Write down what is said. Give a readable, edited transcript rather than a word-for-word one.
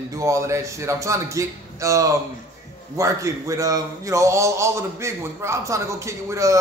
Do all of that shit. I'm trying to get working with you know, all of the big ones, bro. I'm trying to go kick it with